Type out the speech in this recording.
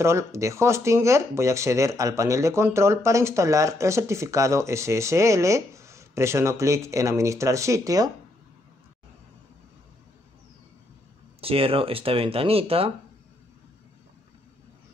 De Hostinger, voy a acceder al panel de control para instalar el certificado SSL. Presiono clic en administrar sitio. Cierro esta ventanita.